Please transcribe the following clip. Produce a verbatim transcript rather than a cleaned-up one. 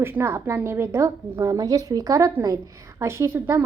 कृष्ण आपला नैवेद्य म्हणजे स्वीकारत नाहीत अशीसुद्धा.